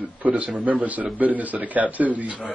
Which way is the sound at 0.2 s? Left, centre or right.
Right.